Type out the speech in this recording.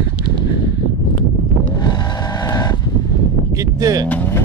Gitti.